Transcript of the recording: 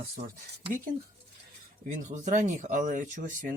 Сорт Вікінг. Він з ранніх, але чогось він.